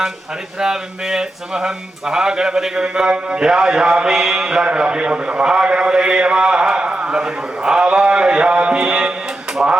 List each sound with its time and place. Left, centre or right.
0.6 s speech: centre